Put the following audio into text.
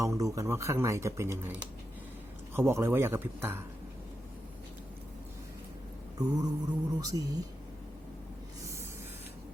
ลองดูกันว่าข้างในจะเป็นยังไง เขาบอกเลยว่าอย่ากระพริบตา ดูดูดูดูสี